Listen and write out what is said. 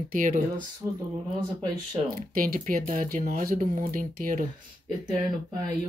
Inteiro. Pela sua dolorosa paixão. Tende piedade de nós e do mundo inteiro. Eterno Pai,